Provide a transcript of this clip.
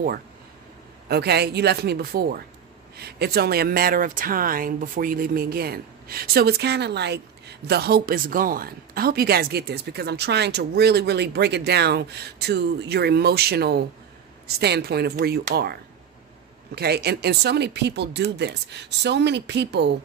Okay? You left me before. It's only a matter of time before you leave me again. So it's kind of like the hope is gone. I hope you guys get this because I'm trying to really, really break it down to your emotional standpoint of where you are. Okay? And so many people do this. So many people.